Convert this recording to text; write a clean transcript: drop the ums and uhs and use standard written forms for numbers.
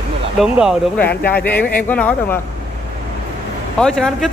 Đúng rồi anh trai thì em có nói rồi mà. Thôi chào anh kết.